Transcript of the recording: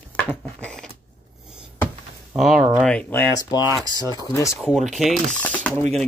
All right, last box of this quarter case. What are we going to